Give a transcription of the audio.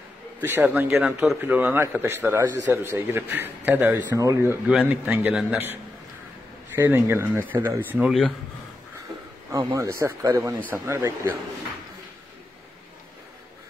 Dışarıdan gelen torpil olan arkadaşlar acil servise girip tedavisini oluyor. Güvenlikten gelenler, şeyle gelenler tedavisini oluyor. Ama maalesef gariban insanlar bekliyor.